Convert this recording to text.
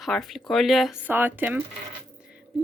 Harfli kolye, saatim.